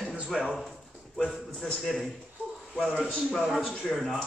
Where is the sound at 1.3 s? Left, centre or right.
Centre.